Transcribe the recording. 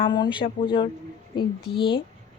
মনসা পুজোর দিয়ে।